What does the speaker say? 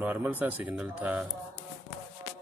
Normal सा signal था।